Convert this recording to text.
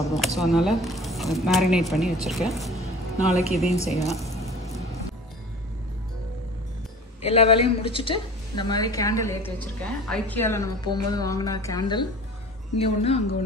சாப்பிடுவோம். ஸோ அதனால் மேரினேட் பண்ணி வச்சுருக்கேன். நாளைக்கு இதையும் செய்வேன். எல்லா வேலையும் முடிச்சுட்டு இந்த மாதிரி கேண்டில் ஏற்றி வச்சுருக்கேன். ஐக்கியாவில் நம்ம போகும்போது வாங்கின கேண்டில் இங்கே ஒன்று அங்கே ஒன்று.